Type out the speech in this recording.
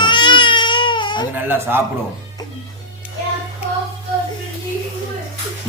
அது நல்லா சாப்பிடும்.